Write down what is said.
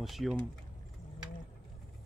Museum.